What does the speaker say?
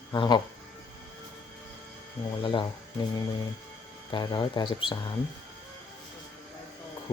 อ้าว งงแล้วเรา 10,883